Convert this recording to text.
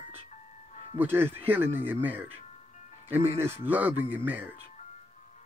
Which is healing in your marriage. I mean, it's love in your marriage.